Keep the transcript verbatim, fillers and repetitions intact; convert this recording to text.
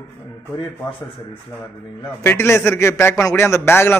Courier parcel சர்வீஸ்லாம் வருது இல்லைங்களா? ஃபெர்டிலைசருக்கு back பண்ணக்கூடிய அந்த பேக்லாம்.